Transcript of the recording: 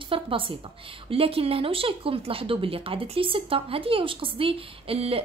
فرق بسيطة. لكن لهنا واش راكم تلاحظوا باللي قعدت لي 6. هذه واش قصدي.